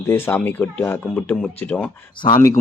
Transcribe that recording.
வந்து சாமி கும்பிட்டு முடிச்சிட்டோம். சாமி.